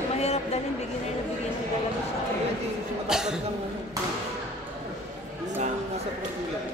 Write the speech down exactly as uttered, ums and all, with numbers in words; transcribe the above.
Mahirap dalhin, beginner na beginner talaga siya. Hindi, hindi matangkad lang ano. Yung nasa front nila.